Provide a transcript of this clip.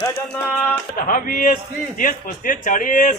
10, 20, 30, 35, 40.